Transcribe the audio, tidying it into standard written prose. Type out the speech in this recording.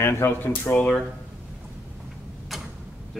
Handheld controller.